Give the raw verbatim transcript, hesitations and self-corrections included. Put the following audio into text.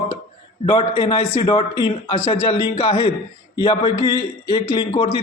dot N I C dot in अशा ज्या link आहेत, यापैकी एक लिंकवरती.